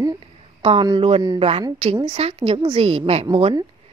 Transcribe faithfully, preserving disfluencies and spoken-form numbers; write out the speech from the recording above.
Con luôn đoán chính xác những gì mẹ muốn.